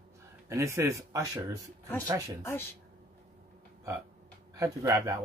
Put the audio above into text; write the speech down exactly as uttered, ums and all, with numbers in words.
And this is Usher's Confessions. Ush. Uh, I had to grab that one.